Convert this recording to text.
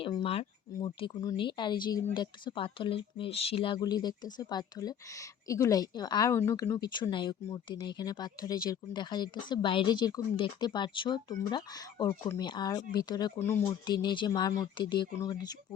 মার মূর্তি কোনো নেই। আর এই যে দেখতেছো পাথরের শিলাগুলি দেখতেছো পাথরের, এগুলাই, আর অন্য কোনো কিছু নাই, মূর্তি নেই এখানে। পাথরে যেরকম দেখা যাইতেছে বাইরে যেরকম দেখতে পাচ্ছ তোমরা ওরকমই, আর ভিতরে কোনো মূর্তি নেই যে মার মূর্তি দিয়ে কোনো কিছু।